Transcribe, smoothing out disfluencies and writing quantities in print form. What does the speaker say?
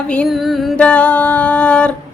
வின்றார்.